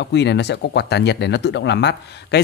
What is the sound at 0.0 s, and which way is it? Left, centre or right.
Speech, left.